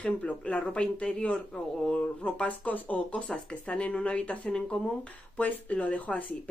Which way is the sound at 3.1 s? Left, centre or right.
Left.